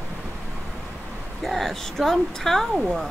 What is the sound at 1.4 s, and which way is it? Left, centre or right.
Speech, centre.